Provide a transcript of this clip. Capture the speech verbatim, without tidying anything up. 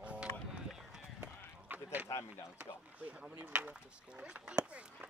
Get that timing down. Let's go. Wait, how many do we have to score?